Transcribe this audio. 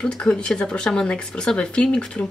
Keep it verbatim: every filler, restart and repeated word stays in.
Krótko dzisiaj zapraszamy na ekspresowy filmik, w którym